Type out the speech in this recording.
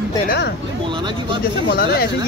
ना मौलाना की बात जैसे मौलाना ऐसे।